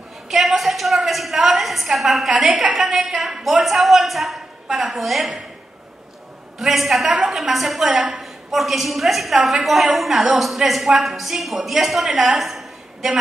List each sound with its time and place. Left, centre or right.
0.3 s a woman's voice: centre
2.3 s a woman's voice: centre
6.6 s a woman's voice: centre
7.9 s a woman's voice: right
8.2 s a woman's voice: centre
12.4 s a sound: centre